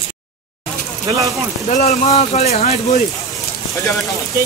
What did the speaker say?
દલાલ કોણ? દલાલ મહાકાળી 60 બોરી. 1051.